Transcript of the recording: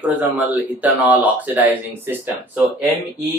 Microsomal ethanol oxidizing system. So